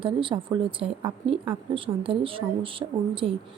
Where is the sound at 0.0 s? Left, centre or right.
Right.